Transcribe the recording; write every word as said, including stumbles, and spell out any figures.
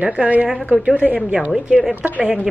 Đất ơi, cô chú thấy em giỏi chưa? Em tắt đèn.